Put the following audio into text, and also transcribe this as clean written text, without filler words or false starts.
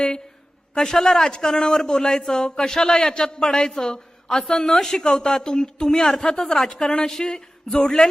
कशाला राजकारणावर बोलायचं, कशाला याच्यात पडायचं असं न शिकवता तुम्ही अर्थातच राजकारणाशी जोडलेले.